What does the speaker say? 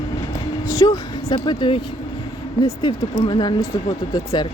Що, запитують, нести в ту поминальну суботу до церкви?